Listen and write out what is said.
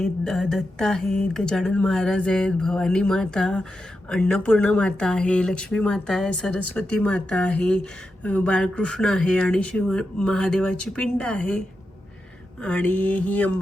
दत्त आहेत, गजानन महाराज आहेत, भवानी माता, अन्नपूर्णा माता आहे, लक्ष्मी माता आहे, सरस्वती माता आहे, बाळकृष्ण आहे आणि शिव महादेवाची पिंड आहे. आणि ही.